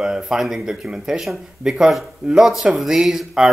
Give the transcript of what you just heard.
finding documentation, because lots of these are